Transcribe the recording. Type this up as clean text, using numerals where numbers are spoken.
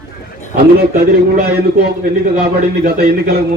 అందులో కదిరి కూడా ఎన్నిక కాబడింది గత ఎన్నికలకు.